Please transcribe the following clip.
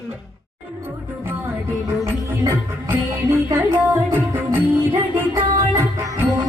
കൊടുപാടിലു വീണ വേണികളാടിതു വീരടി താളം.